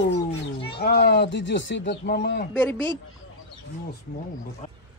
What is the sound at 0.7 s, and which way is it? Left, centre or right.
Speech, left.